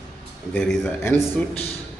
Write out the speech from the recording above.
There is an ensuite.